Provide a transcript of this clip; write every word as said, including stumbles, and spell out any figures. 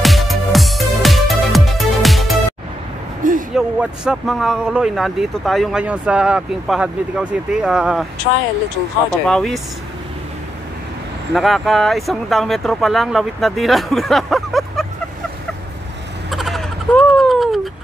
Yo, what's up mga kakuloy? Nandito tayo ngayon sa King Fahd Medical City. Uh, Try a little harder. Papapawis. Nakaka isang daang metro pa lang, lawit na dilaw. Woo!